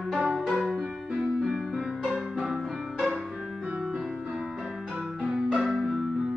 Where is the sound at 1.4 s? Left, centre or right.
Centre.